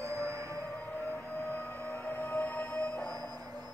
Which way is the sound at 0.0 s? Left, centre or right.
Right.